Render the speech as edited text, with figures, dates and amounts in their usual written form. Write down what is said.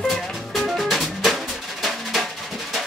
(no speech)